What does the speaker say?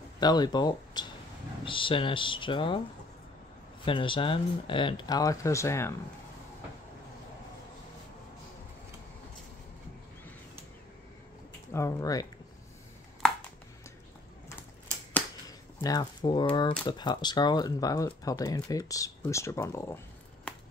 Bellibolt, Sinistra, Finizen, and Alakazam. Alright. Now for the Scarlet and Violet Paldean Fates Booster Bundle.